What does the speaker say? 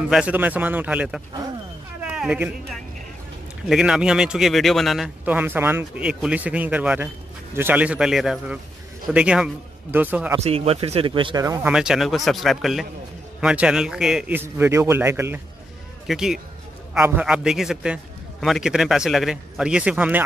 वैसे तो मैं सामान उठा लेता, लेकिन अभी हमें चूँकि वीडियो बनाना है तो हम सामान एक कुली से कहीं करवा रहे हैं जो 40 रुपये ले रहा है। तो देखिए हम दोस्तों आपसे एक बार फिर से रिक्वेस्ट कर रहा हूँ, हमारे चैनल को सब्सक्राइब कर लें, हमारे चैनल के इस वीडियो को लाइक कर लें, क्योंकि आप देख ही सकते हैं हमारे कितने पैसे लग रहे हैं। और ये सिर्फ हमने।